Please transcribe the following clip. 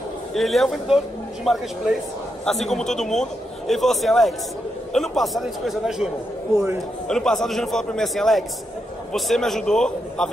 Ele é um vendedor de marketplace, assim como todo mundo. Ele falou assim: Alex, ano passado a gente se conheceu, né, Júnior? Foi. Ano passado o Júnior falou pra mim assim: Alex, você me ajudou a